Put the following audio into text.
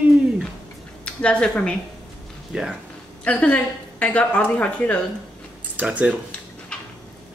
That's it for me. Yeah. That's because I got all the hot Cheetos. That's it.